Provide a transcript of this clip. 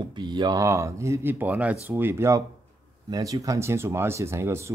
笔哦，哈，一本来注意，不要没去看清楚，把它写成一个数。